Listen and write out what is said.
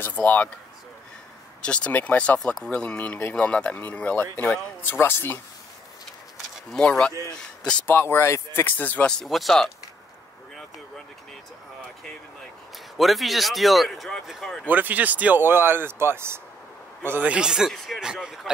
Vlog. Just to make myself look really mean, even though I'm not that mean in real life. Anyway, it's rusty. More the spot where I fixed is rusty. What's up? We're gonna have to run to Canadian. I can't even like. What if you just steal? What if you just steal oil out of this bus? Yo, I'm scared to drive the car.